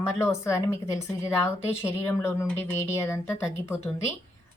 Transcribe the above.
సమ్మర్లో వస్తుందని మీకు తెలుసు. ఇది తాగితే శరీరంలో నుండి వేడి అదంతా తగ్గిపోతుంది.